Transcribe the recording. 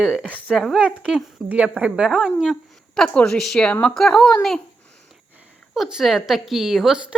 Серветки для прибирання, також іще макарони. Оце такі гости.